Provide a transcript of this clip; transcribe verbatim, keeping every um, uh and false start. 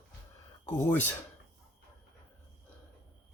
Когось.